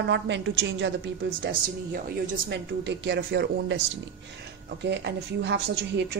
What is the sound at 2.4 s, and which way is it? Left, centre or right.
A woman's voice, right.